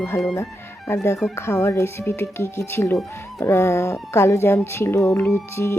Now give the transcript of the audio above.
ভালো না। আর দেখো খাওয়ার রেসিপিতে কি কি ছিল, কালো জাম ছিল, লুচি।